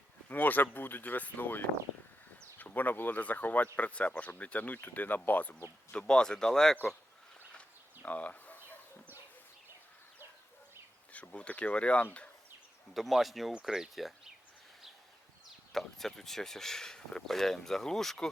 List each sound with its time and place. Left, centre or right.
0.3 s speech: left
5.9 s speech: centre
8.0 s speech: left
11.1 s speech: left
12.9 s speech: centre
15.7 s speech: centre